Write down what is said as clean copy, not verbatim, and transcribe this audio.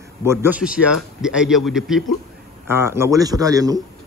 But just to share the idea with the people, ŋa wo le soto ali ye nuŋ.